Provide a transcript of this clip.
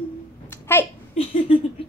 Hey!